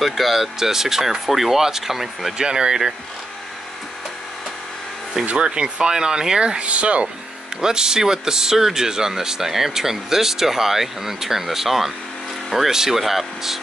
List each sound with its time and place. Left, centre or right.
0.0 s speech: centre
2.3 s speech: centre
5.4 s speech: right
6.6 s speech: right
7.6 s speech: centre